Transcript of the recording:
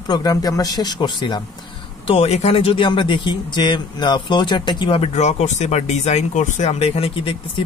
প্রোগ্রামটি আমরা শেষ করছিলাম। তো এখানে যদি আমরা দেখি যে ফ্লোচার্টটা কিভাবে ড্র করছে বা ডিজাইন করছে, আমরা এখানে কি দেখতেছি?